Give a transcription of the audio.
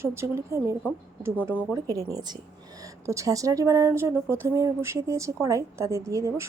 সবজিগুলিকে আমি এরকম ডুমো ডুমো করে কেটে নিয়েছি। তো ছ্যাঁচড়াটি বানানোর জন্য প্রথমে আমি বসিয়ে দিয়েছি কড়াই, তাতে দিয়ে দেবো।